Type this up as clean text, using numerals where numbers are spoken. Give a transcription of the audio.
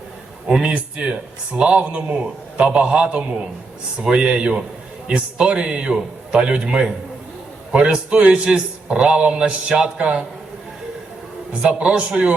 У місті славному та багатому своєю історією та людьми. Користуючись правом нащадка, запрошую.